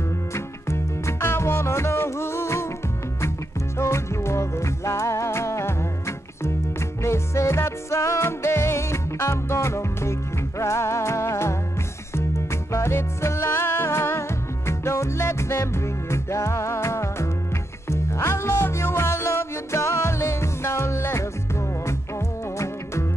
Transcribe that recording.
I wanna know who told you all those lies. They say that someday I'm gonna make you cry, but it's a lie. Don't let them bring you down. I love you, I love you, darling. Now let us go on home.